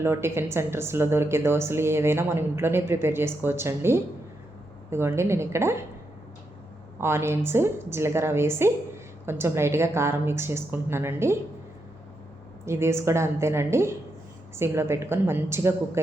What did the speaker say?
Tiffin సెంటర్స్లో దొరికే దోశలు ఏవైనా మనం ఇంట్లోనే ప్రిపేర్ చేసుకోవచ్చండి. ఇదిగోండి, నేను ఇక్కడ ఆనియన్స్, జీలకర్ర వేసి కొంచెం లైట్గా కారం మిక్స్ చేసుకుంటున్నానండి. ఈ దోశ కూడా అంతేనండి, సిమ్లో పెట్టుకొని మంచిగా కుక్.